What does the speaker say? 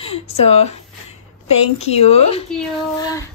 So, thank you. Thank you.